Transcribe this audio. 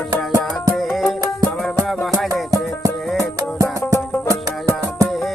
বসায়া দে, আমার বাবা এসেছে, তোরা বসায়া দে।